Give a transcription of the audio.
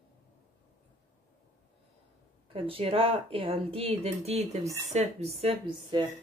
كتجي رائعة لذيذة لذيذة بزاف بزاف بزاف.